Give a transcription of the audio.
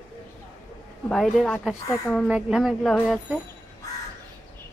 বাইরের আকাশটা কেমন মেঘলা মেঘলা হয়ে আছে।